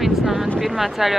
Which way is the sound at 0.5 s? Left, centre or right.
Centre.